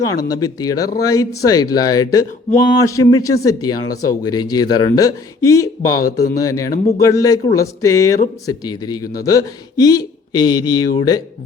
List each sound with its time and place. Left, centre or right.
0.0 s speech: centre
6.7 s speech: left
7.0 s speech: centre